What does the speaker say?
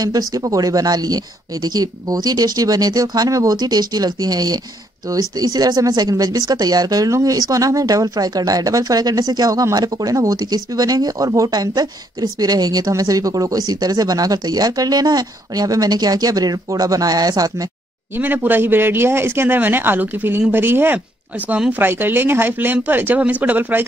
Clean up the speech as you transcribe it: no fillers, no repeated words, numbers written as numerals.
पर उसके पकौड़े बना लिए। ये देखिए बहुत ही टेस्टी बने थे और खाने में बहुत ही टेस्टी लगती हैं ये। तो इसी तरह से मैं सेकंड बैच भी इसका तैयार कर लूँगी। इसको ना हमें डबल फ्राई करना है। डबल फ्राई करने से क्या होगा, हमारे पकौड़े ना बहुत ही क्रिस्पी बनेंगे और बहुत टाइम तक क्रिस्पी रहेंगे। तो हमें सभी पकौड़ों को इसी तरह से बनाकर तैयार कर लेना है। और यहाँ पे मैंने क्या किया, ब्रेड पकौड़ा बनाया है साथ में। ये मैंने पूरा ही ब्रेड लिया है, इसके अंदर मैंने आलू की फीलिंग भरी है और इसको हम फ्राई कर लेंगे हाई फ्लेम पर। जब हम इसको डबल फ्राई